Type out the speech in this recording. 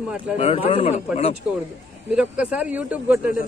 మాట్లాడే మాటలు మనం పట్టించుకోకూడదు. మీరు ఒక్కసారి యూట్యూబ్ కొట్టండి.